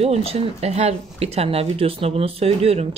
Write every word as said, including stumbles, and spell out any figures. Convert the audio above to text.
Onun için her bitenler videosunda bunu söylüyorum.